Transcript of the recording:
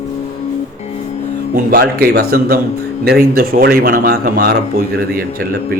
உன் வாழ்க்கை வசந்தம் நிறைந்த சோலைவனமாக மாறப்போகிறது என் செல்லப்பிள்ளை.